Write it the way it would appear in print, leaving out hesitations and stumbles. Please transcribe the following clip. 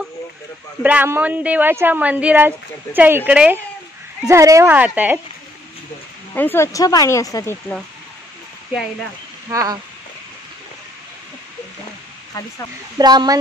ब्राह्मण देवाच्या मंदिराच्या इकडे झरे वाहत आहेत आणि स्वच्छ पाणी असतं तिथलं प्यायला. हा. ब्राह्मण.